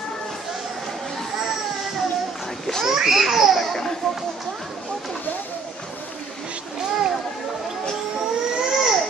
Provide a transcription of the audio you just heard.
Anche se che devo tacà.